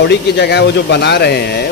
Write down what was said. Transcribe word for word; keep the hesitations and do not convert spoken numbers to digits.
बावड़ी की जगह वो जो बना रहे हैं।